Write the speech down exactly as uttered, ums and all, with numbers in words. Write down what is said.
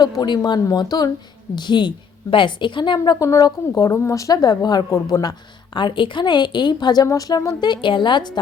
পরিমাণ মতন ঘি। ব্যাস, এখানে আমরা কোনো রকম গরম মশলা ব্যবহার করব না। আর এখানে এই ভাজা মশলার মধ্যে এলাচ।